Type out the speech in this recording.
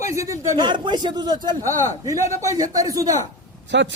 पैसे दिले तुम्ही. काढ पैसे तुझं, चल. हा, दिले तर पैसे तरी सुद्धा.